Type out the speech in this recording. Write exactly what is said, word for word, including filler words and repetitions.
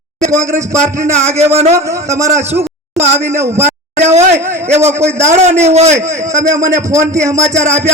કોંગ્રેસ પાર્ટીના આગેવાનો તમારા સુખ આવીને ઊભા રહ્યા હોય એવો કોઈ દાડો નહીં હોય. તમે મને ફોનથી સમાચાર આપ્યા.